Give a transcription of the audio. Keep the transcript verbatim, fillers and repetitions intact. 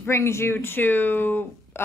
Brings you to.